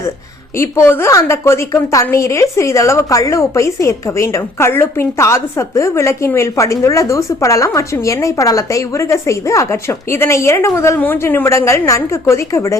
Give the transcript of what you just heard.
இப்போது அந்த கொதிக்கும் தண்ணீரில் சிறிதளவு கல்லு உப்பை சேர்க்க வேண்டும். கல்லுப்பின் தாது சத்து விளக்கின் மேல் படிந்துள்ள தூசு படலம் மற்றும் எண்ணெய் படலத்தை உருக செய்து அகற்றும். இதனை 2 முதல் 3 நிமிடங்கள் நன்கு கொதிக்க விட.